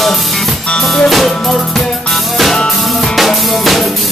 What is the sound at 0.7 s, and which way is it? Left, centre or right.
Music, left.